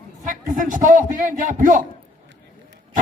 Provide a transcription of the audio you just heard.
8-tovoq degan gap yo'q.